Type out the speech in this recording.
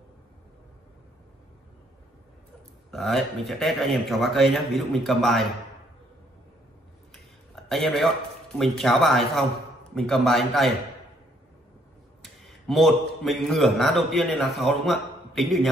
Đấy, mình sẽ test cho anh em trò ba cây nhé. Ví dụ mình cầm bài này. Anh em thấy không? Mình cháo bài xong, mình cầm bài lên tay. Một, mình ngửa lá đầu tiên lên lá 6 đúng không ạ? Tính từ nhà.